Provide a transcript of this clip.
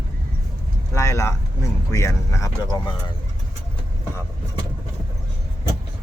ไร่ละ1เกวียนนะครับโดยประมาณ นะครับ